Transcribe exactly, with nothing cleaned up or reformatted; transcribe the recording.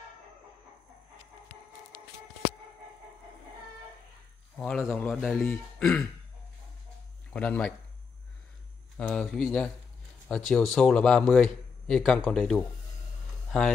Đó là dòng loa Daily của Đan Mạch. À, quý vị nhé. Ở chiều sâu là ba mươi, e căng còn đầy đủ. Hai.